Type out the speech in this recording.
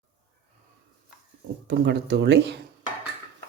ഉപ്പും കൂടെ തൂളി.